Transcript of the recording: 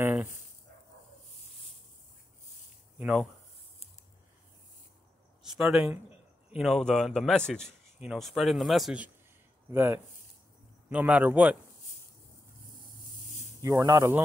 And, you know, spreading, you know, the message, you know, spreading the message that no matter what, you are not alone.